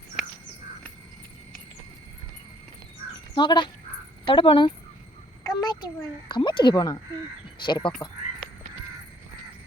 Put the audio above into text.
നോക്കടാ, എവിടെ പോണ്? കമ്മാറ്റി പോണ. കമ്മറ്റിക്ക് പോണ? ശരി, പൊക്കോ.